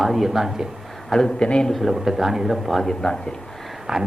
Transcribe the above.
பாதி இருந்தாலும் சரி, அல்லது திணை என்று சொல்லப்பட்ட தானியத்தில் பாதி இருந்தாலும் சரி,